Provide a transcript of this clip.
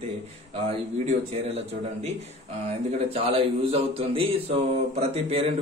ఈ వీడియో చేరేలా చూడండి, ఎందుకంటే చాలా యూజ్ అవుతుంది. సో ప్రతి పేరెంట్.